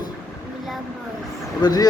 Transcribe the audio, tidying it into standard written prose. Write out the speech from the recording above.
We love rose. এবার।